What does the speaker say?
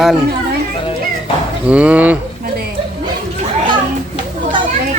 Made.